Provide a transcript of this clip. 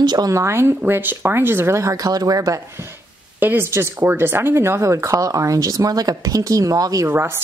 Online, which orange is a really hard color to wear, but it is just gorgeous. I don't even know if I would call it orange. It's more like a pinky mauvey rust.